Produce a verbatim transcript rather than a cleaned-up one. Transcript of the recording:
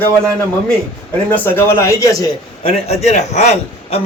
સગાવાલા, એના મમ્મી અને એમના સગાવાલા આવી ગયા છે અને અત્યારે હાલ આ.